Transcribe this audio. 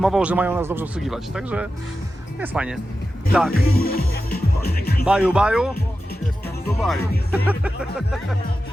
Mową, że mają nas dobrze obsługiwać, także jest fajnie. Tak. Baju, baju. Jestem w Dubaju.